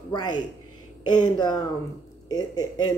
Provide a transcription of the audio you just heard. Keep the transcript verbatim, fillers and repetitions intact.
Right. And um, it, it- and.